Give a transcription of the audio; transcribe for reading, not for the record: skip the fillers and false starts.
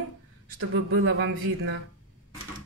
чтобы было вам видно.